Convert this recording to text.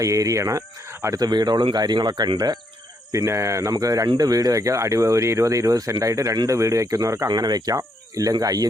ഏരിയയാണ്. അടുത്ത വീടുകളും കാര്യങ്ങളൊക്കെ ഉണ്ട്. പിന്നെ നമുക്ക് രണ്ട് വീട് വയ്ക്കാം. ഒരു 20 20 സെൻറ്റായിട്ട് രണ്ട് വീട് വയ്ക്കുന്നവർക്ക് അങ്ങനെ വയ്ക്കാം. ഇല്ലെങ്കിൽ.